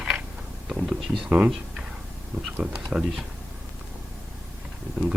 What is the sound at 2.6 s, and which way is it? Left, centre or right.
Speech, right.